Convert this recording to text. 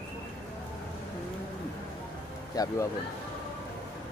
แซ่บอยู่ครับผม